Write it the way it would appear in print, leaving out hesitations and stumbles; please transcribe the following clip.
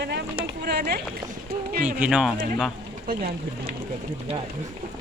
นี่พี่น้องเห็นบ่ ถ้ายางขึ้นดีก็ขึ้นยาก